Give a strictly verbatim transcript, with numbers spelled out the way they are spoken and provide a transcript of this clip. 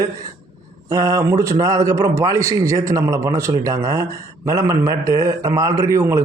முடிச்சுட்டோம். அதுக்கப்புறம் பாலிஷிங் சேர்த்து நம்மளை பண்ண சொல்லிட்டாங்க. மெலமன் மேட்டு நம்ம ஆல்ரெடி உங்களுக்கு.